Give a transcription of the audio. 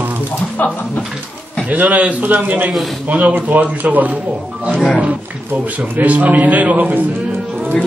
예전에 소장님의 그 번역을 도와주셔가지고 그 레시피를 이대로 하고 있어요.